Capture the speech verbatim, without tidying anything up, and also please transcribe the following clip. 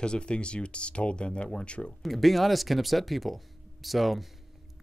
Because of things you told them that weren't true. Being honest can upset people. So.